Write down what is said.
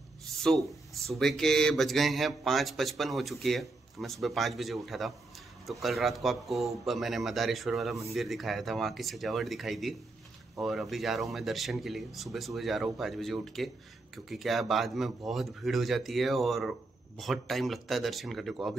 सुबह के बज गए हैं, 5:55 हो चुकी है। तो मैं सुबह 5 बजे उठा था। तो कल रात को आपको मैंने मदारेश्वर वाला मंदिर दिखाया था, वहाँ की सजावट दिखाई थी। और अभी जा रहा हूँ मैं दर्शन के लिए। सुबह सुबह जा रहा हूँ 5 बजे उठ के, क्योंकि क्या है बाद में बहुत भीड़ हो जाती है और बहुत टाइम लगता है दर्शन करने को।